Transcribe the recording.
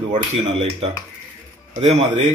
உடச்சிக்கணும் லைட்டாக. அதே மாதிரி.